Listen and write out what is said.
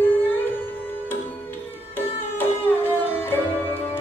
(no speech)